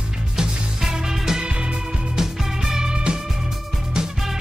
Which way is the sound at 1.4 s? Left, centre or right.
Right.